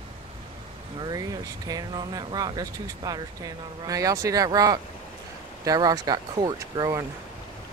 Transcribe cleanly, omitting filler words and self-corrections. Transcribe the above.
There he is, tanning on that rock. There's two spiders tanning on the rock. Now y'all see that rock? That rock's got quartz growing.